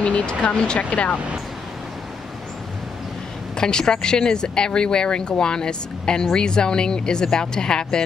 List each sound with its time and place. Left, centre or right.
0.3 s speech: left
0.7 s speech: left
3.5 s speech: centre